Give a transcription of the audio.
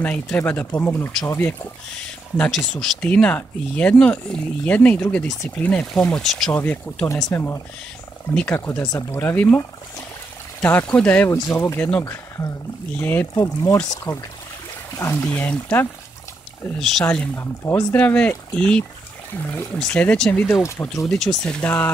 I treba da pomognu čovjeku. Znači, suština jedne i druge discipline je pomoć čovjeku, to ne smemo nikako da zaboravimo. Tako da evo, iz ovog jednog lijepog morskog ambijenta šaljem vam pozdrave i u sljedećem videu potrudit ću se da